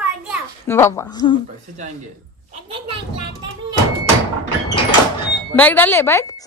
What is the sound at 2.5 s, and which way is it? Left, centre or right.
Speech, right.